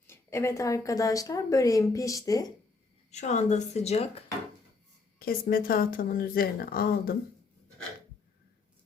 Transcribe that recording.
Evet arkadaşlar, böreğim pişti. Şu anda sıcak. Kesme tahtamın üzerine aldım.